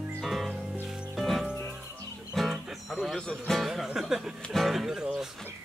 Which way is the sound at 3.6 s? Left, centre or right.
Centre.